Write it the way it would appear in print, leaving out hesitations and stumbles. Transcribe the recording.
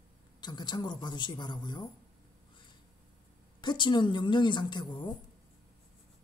잠깐 참고로 봐두시기 바라고요. Fetch는 00인 상태고.